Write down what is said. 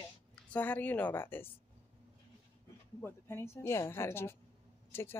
So how do you know about this? What, the penny stuff? Yeah, how did you TikTok?